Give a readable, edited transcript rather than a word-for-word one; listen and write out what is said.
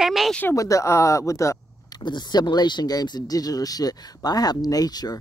With the simulation games and digital shit. But I have nature.